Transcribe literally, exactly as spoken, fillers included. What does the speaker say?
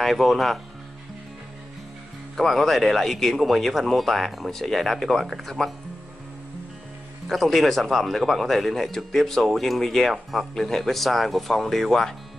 hai vôn ha. Các bạn có thể để lại ý kiến của mình dưới phần mô tả, mình sẽ giải đáp cho các bạn các thắc mắc. Các thông tin về sản phẩm thì các bạn có thể liên hệ trực tiếp số trên video hoặc liên hệ website của Phong đê i.